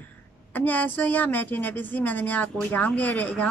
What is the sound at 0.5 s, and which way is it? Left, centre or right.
A woman's voice, left.